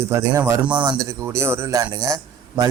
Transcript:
இது பார்த்தீங்கன்னா வருமானம் வந்துருக்கக்கூடிய ஒரு லேண்டுங்க.